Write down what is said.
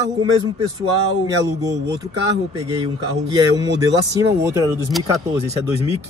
Com o mesmo pessoal me alugou o outro carro, eu peguei um carro que é um modelo acima, o outro era 2014, esse é 2015.